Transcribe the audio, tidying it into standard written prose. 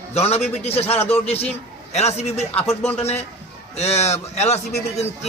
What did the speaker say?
ঝর্ণা বিবির দিছে 10.5 ডিসিম, এলাচি বিবির আপোষ বন্টনে এলাচি বিবির।